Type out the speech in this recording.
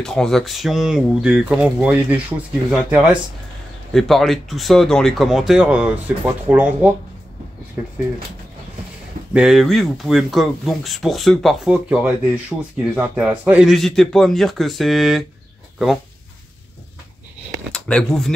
Transactions ou des comment vous voyez des choses qui vous intéressent et parler de tout ça dans les commentaires, c'est pas trop l'endroit. Qu'est-ce qu'elle fait? Mais oui, vous pouvez me donc pour ceux parfois qui auraient des choses qui les intéresseraient, et n'hésitez pas à me dire que c'est comment. Ben, vous venez.